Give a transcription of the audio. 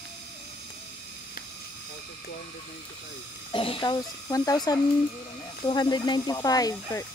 1,295 per.